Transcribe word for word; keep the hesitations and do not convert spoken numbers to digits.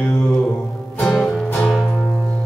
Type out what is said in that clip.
You.